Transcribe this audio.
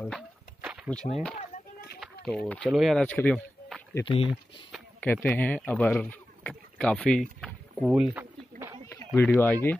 कुछ नहीं। तो चलो यार आज के लिए इतनी कहते हैं, अब काफ़ी कूल वीडियो आएगी।